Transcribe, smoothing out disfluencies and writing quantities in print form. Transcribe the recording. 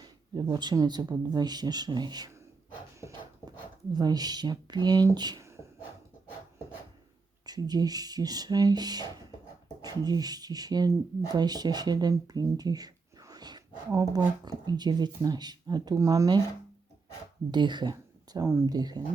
Zobaczymy, co po 26. 25, 36, 37, 27, 50 obok i 19. A tu mamy dychę, całą dychę.